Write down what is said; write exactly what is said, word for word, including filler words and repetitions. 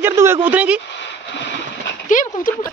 दूए कबूतरें गी। केह् कबूतर?